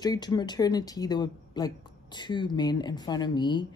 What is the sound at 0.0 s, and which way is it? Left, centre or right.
Speech, centre.